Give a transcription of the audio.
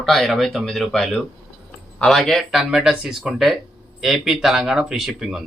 129 రూపాయలు. అలాగే 10 మీటర్స్ తీసుకుంటే AP Telangana free shipping ఉంది.